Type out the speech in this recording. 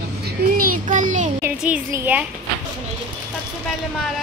निकल लेंगे। चीज ली है। सबसे पहले हमारा।